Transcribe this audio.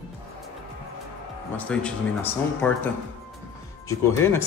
Bastante iluminação, porta de correr, né?